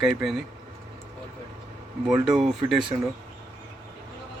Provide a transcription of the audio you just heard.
అయిపోయింది. Bolt fit చేస్తుండు.